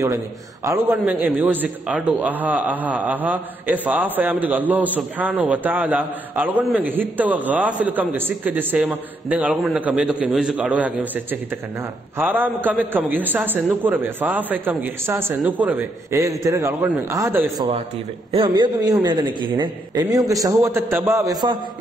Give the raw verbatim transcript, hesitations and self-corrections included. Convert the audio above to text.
މިއުޅެނީ. ಅಳುಗಣ್ಮೆನ್ A music ಅಡು aha aha aha A ಫಾಫಯಾಮಿದುಗ ಅಲ್ಲಾಹು ಸುಬ್ಹಾನಹು ವ ತಆಲಾ ಅಳುಗಣ್ಮೆನ್ಗೆ ಹಿತ್ತವ ಗಾಫಿಲ್ ಕಮ್ಗೆ ಸಿಕ್ಕ ಜೆಸೇಮ then ಅಳುಗಣ್ಮೆನ್ನಕ ಮೇದೊಕೆ ಮ್ಯೂಸಿಕ್ ಅಡು ಹಾಗೆ ಸೆಚ್ಚ ಹಿತ ಕನ್ನಾರ ಹರಾಮ್ ಕಮೆಕ್ ಕಮ್ಗೆ ಇಹ್ಸಾಸ್ ನುಕುರವೆ ಫಾಫ ಕಮ್ಗೆ ಇಹ್ಸಾಸ್ ನುಕುರವೆ ಏಗೆ ತೆರೆಗ ಅಳುಗಣ್ಮೆನ್ ಆದ ವೆಫವಾತೀವೆ ಎ ಮೇದು ಮೀಹು ಮೇದನೆ ಕಿಹಿನೆ ಎ ಮೀಹುಗೆ ಶಹವತ ತಬಾ ವೆಫ.